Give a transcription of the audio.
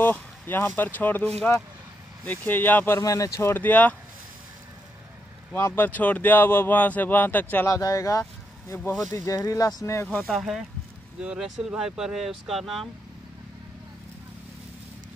तो यहाँ पर छोड़ दूंगा। देखिए यहाँ पर मैंने छोड़ दिया, वहाँ पर छोड़ दिया, वो वहाँ से वहाँ तक चला जाएगा। ये बहुत ही जहरीला स्नेक होता है। जो रसल वाइपर है उसका नाम।